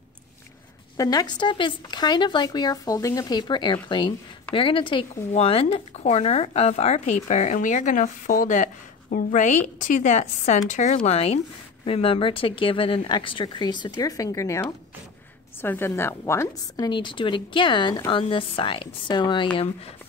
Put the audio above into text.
The next step is kind of like we are folding a paper airplane. We are going to take one corner of our paper and we are going to fold it right to that center line. Remember to give it an extra crease with your fingernail. So I've done that once, and I need to do it again on this side. So I am